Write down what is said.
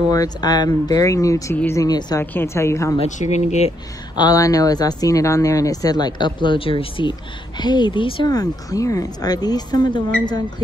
Rewards. I'm very new to using it, so I can't tell you how much you're gonna get. All I know is I seen it on there and it said like upload your receipt. Hey, these are on clearance. Are these some of the ones on clearance?